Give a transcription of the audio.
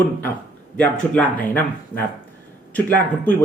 เอาย้ำชุดล่างให้นำนะครับ ชุดล่างคุณปุ้ย